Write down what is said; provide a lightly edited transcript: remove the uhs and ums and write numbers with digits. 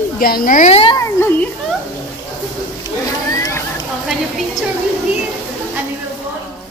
Ganun. Oh, can you picture me here? And we will go.